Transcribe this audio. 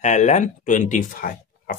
ln 25।